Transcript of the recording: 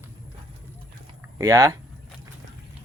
Kuya?